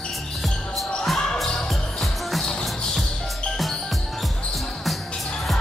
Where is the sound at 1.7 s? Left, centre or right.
Centre.